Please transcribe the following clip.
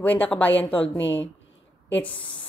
When the kabayan told me it's